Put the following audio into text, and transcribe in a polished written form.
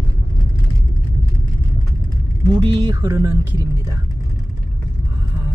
물이 흐르는 길입니다.